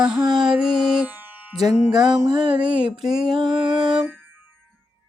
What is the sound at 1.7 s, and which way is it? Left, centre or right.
Music, right.